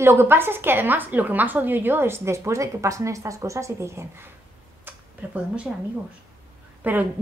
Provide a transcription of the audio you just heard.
Lo que pasa es que además lo que más odio yo es después de que pasan estas cosas y te dicen, pero podemos ser amigos. Pero